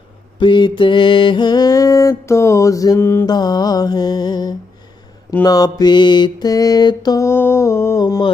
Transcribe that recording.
पीते हैं तो जिंदा हैं, ना पीते तो।